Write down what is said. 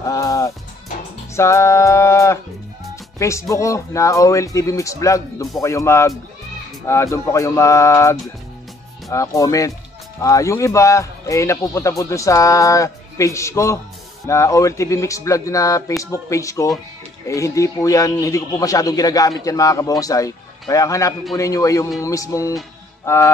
Sa Facebook ko na OLTV Mix Vlog, doon po kayo mag comment. Yung iba eh napupunta po doon sa page ko na OLTV Mix Vlog na Facebook page ko. Eh hindi ko po masyadong ginagamit yan, mga kabonsai. Kaya ang hanapin po ninyo ay yung mismong